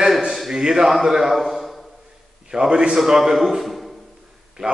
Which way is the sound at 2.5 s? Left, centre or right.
Right.